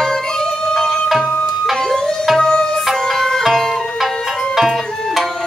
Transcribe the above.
(no speech)